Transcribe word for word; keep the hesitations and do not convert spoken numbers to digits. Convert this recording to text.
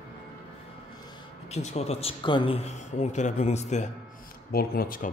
Ikkinchi qavatga chiqqanning o'ng tarafimizda balkonga chiqadi.